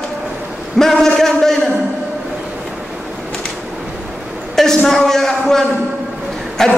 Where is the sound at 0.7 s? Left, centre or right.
Centre.